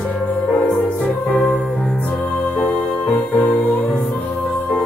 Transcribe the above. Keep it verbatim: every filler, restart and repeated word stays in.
Strong, strong.